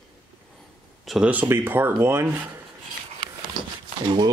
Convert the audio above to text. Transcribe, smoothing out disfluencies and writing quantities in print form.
So this will be part one, and we'll